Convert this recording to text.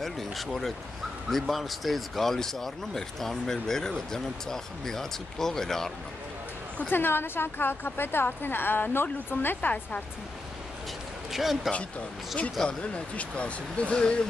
Էլի ինչ որ այդ մի բան ստեից գալիս առնում էր, տանում էր վերևը, դնում ծախը մի հացի փող էր առնում։ Գուցե նորանշանակ քաղաքապետը արդեն նոր լուծումներ տա այս հարցին։ Չեն տա։ Չի տալու, չի տալու, էլ ճիշտ ասում։ Դե։